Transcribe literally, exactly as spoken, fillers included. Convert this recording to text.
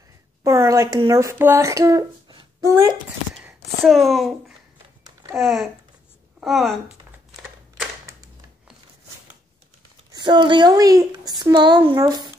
For like a Nerf blaster bullet. So, uh, hold on. So the only small Nerf